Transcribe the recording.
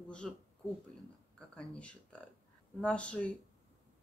Уже куплено, как они считают. Нашей.